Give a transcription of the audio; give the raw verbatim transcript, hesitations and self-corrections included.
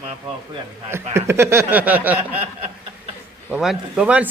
มาพ่อเพื่อนขายปลา ประมาณประมาณ.